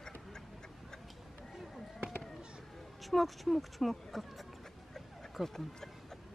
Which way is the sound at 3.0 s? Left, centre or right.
Centre.